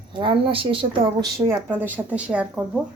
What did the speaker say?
রান্না শেষে তো অবশ্যই আপনাদের সাথে শেয়ার করব।